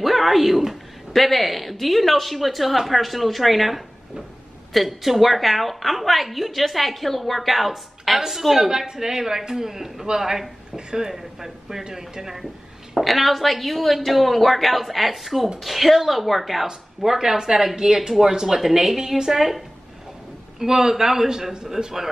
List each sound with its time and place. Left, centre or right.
0.0 s a woman's voice: centre
8.7 s a man's voice: centre
12.9 s a woman's voice: centre; by 19.3 s right
19.3 s a man's voice: centre